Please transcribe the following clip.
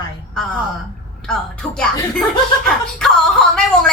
เออทุกอย่าง ขอไม่วงเล็บ